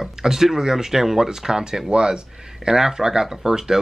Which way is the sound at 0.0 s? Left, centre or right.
Centre.